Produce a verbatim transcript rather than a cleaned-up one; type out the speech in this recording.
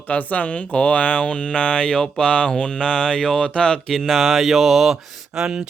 กสังโฆอาหุนายโยปาหุนายโยทักขินายโย อัญ